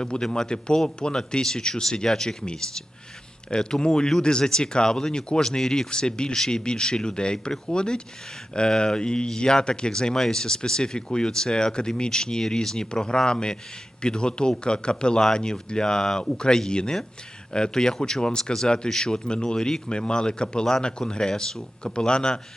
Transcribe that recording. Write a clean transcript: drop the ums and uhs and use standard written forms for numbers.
Будемо мати понад 1000 сидячих місць. Тому люди зацікавлені, кожний рік все більше і більше людей приходить. І я, так як займаюся специфікою, це академічні різні програми, підготовка капеланів для України. То я хочу вам сказати, що от минулий рік ми мали капелана Конгресу, капелана.